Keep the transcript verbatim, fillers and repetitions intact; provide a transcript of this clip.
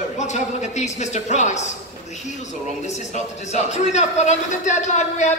Want to have a look at these, Mister Price? Well, the heels are wrong. This is not the design. True enough, but under the deadline we had.